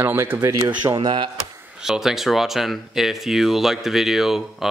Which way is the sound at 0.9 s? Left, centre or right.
Right.